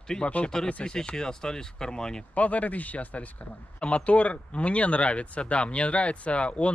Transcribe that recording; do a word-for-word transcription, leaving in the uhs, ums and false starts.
Ты, Вообще полторы тысячи остались в кармане. Полторы тысячи остались в кармане. Мотор мне нравится, да, мне нравится он.